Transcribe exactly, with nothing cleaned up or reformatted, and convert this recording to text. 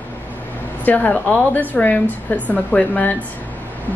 Still have all this room to put some equipment.